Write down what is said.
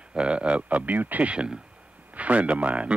A beautician friend of mine.